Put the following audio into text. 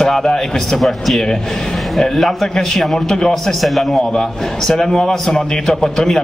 Strada e questo quartiere. L'altra cascina molto grossa è Sella Nuova. Sella Nuova sono addirittura 4.000